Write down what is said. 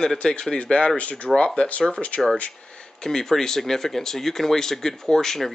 That it takes for these batteries to drop that surface charge can be pretty significant. So you can waste a good portion of